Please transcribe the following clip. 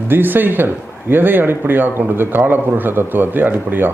திசைகள் எதை அடிப்படையாக கொண்டது? காலபுருஷ தத்துவத்தை அடிப்படையாக.